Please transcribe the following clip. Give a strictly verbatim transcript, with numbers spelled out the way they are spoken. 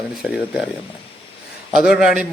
അതിന് ശരീരത്തെ അറിയാൻ മേല. അതുകൊണ്ടാണ് ഈ.